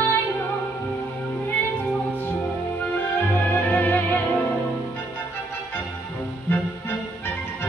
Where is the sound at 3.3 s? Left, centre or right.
Left.